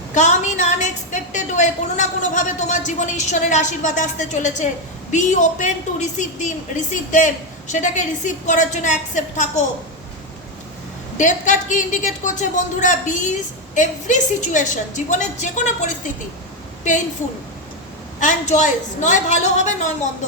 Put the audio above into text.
Come in unexpected way, কোনো না কোনোভাবে তোমার জীবনে ঈশ্বরের আশীর্বাদ আসতে চলেছে। Be open to receive them, সেটাকে রিসিভ করার জন্য অ্যাকসেপ্ট থাকো। ডেথ কার্ড কি ইন্ডিকেট করছে বন্ধুরা? B every situation, জীবনের যে কোনো পরিস্থিতি painful and joyous, নয় ভালো হবে নয় মন্দ।